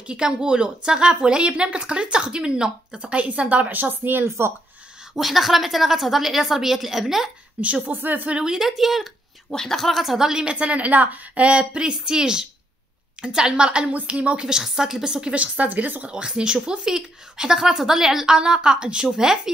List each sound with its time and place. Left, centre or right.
0.0 s a woman's voice: right
4.0 s speech: right
5.2 s a woman's voice: centre
7.6 s a woman's voice: right
7.9 s a woman's voice: right
8.5 s a woman's voice: centre
9.5 s a woman's voice: centre
10.1 s a woman's voice: centre
10.5 s a woman's voice: right
13.8 s a woman's voice: right
14.6 s a woman's voice: centre
15.3 s a woman's voice: right
16.0 s a woman's voice: right